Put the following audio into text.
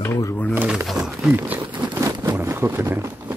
I always run out of heat when I'm cooking it.